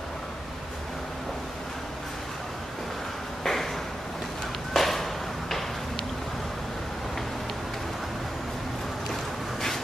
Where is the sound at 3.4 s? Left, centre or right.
Centre.